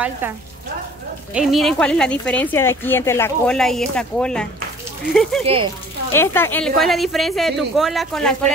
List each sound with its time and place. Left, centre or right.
1.3 s speech: centre
5.4 s speech: centre
6.1 s speech: centre